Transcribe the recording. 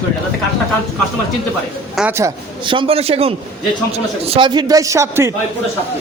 করি না, যাতে কাঠটা কাস্টমার চিনতে পারে। আচ্ছা, সম্পূর্ণ সেগুন। যে সম্পূর্ণ সেগুন। 6 feet by 7 fit. 6 foot 7 fit.